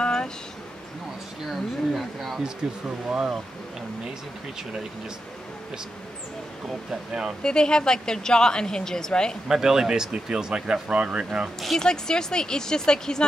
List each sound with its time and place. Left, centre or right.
0.0 s a sound: left
1.4 s a sound: centre
2.6 s speech: centre
6.9 s speech: centre
7.4 s a woman's voice: left
9.5 s speech: centre; by 11.2 s right
11.8 s speech: centre